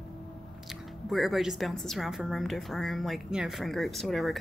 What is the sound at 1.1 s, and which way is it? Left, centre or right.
A woman's voice, centre.